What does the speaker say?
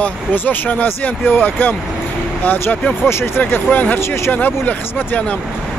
و زۆر شانازیان پێوە ئەکەم. جا پێم خۆشە ئیترەکە خۆیان هەرچیەکیان هەبوو لە خزمەتیانم.